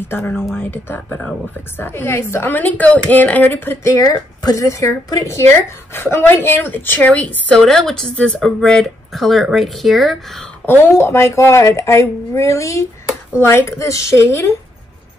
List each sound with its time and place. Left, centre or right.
0.6 s a woman's voice: left
3.8 s a woman's voice: left; by 7.6 s centre
7.6 s speech: centre
10.6 s speech: left